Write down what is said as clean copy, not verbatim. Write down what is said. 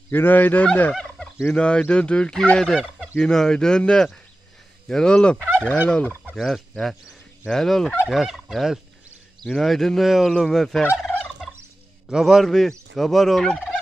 Günaydın de. Günaydın Türkiye'de. Günaydın de. Gel oğlum. Gel oğlum. Gel gel. Gel oğlum. Gel gel. Günaydın de oğlum Efe. Kabar bir. Kabar oğlum.